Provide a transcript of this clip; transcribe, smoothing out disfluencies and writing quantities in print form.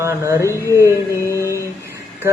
அறியேனே.